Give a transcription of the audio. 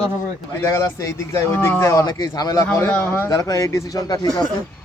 দেখা যাচ্ছে এই দিক যায় ওই দিক যায়, অনেকেই ঝামেলা করে, যার কারণে এই ডিসিশনটা ঠিক আছে।